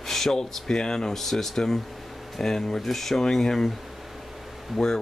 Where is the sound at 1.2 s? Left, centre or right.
Centre.